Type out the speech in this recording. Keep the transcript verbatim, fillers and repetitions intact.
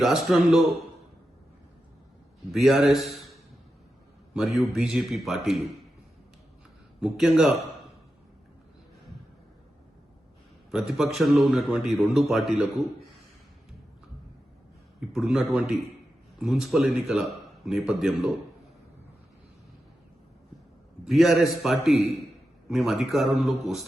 రాష్ట్రంలో బీఆర్ఎస్ మరియు బీజేపీ పార్టీలు, ముఖ్యంగా ప్రతిపక్షంలో ఉన్నటువంటి ఈ రెండు పార్టీలకు ఇప్పుడున్నటువంటి మున్సిపల్ ఎన్నికల నేపథ్యంలో బీఆర్ఎస్ పార్టీ మేము అధికారంలోకి వస్తాం.